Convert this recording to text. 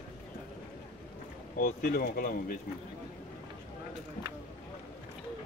Hozir telefon qilaman 5 minut.